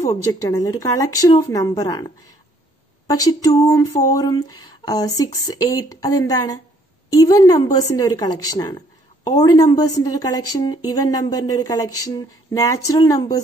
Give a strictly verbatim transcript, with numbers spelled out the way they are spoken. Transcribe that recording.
Object ആണ്, ഒരു collection of number ആണ്. പക്ഷെ ടൂവും ഫോറും സിക്സ് എയ്റ്റ് അതെന്താണ്? ഈവൻ നമ്പേഴ്സിന്റെ ഒരു കളക്ഷനാണ്. ഓഡ് നമ്പേഴ്സിന്റെ ഒരു കളക്ഷൻ, ഈവൻ നമ്പറിന്റെ ഒരു collection, natural numbers.